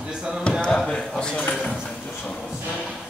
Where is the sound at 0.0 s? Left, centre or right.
Centre.